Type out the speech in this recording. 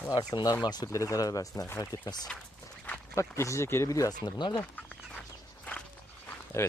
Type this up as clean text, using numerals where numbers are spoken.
Varsınlar mahsullere zarar versinler, fark etmez. Bak, geçecek yeri biliyor aslında bunlar da. Evet.